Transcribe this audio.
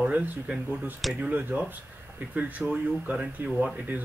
Or else you can go to scheduler jobs. It will show you currently what it is.